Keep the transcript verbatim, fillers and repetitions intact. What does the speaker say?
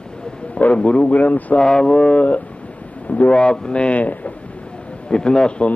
और गुरु ग्रंथ साहब जो आपने इतना सुन।